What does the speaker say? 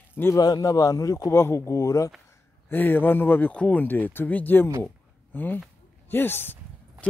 Niba n'abantu uri kubahugura, abantu babikunde, tubijyemo. Yes.